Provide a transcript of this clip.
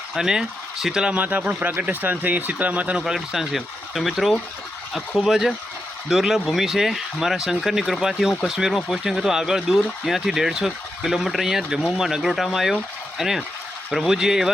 અને શીતળા માતા પણ પ્રાગટ્ય સ્થાન છે. અહીં શીતળા માતાનું પ્રાગટ્ય સ્થાન છે. તો મિત્રો, આ ખૂબ જ દુર્લભ ભૂમિ છે. મારા શંકરની કૃપાથી હું કાશ્મીરમાં પોસ્ટિંગ હતો, આગળ દૂર અહીંયાથી 150 કિલોમીટર અહીંયા જમ્મુમાં નગરોટામાં આવ્યો અને પ્રભુજીએ એવા.